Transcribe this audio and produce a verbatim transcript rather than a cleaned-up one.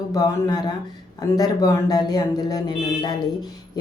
బాగున్నారా? అందరు బాగుండాలి, అందులో నేను ఉండాలి.